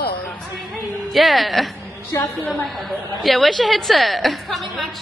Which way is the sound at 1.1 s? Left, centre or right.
Centre.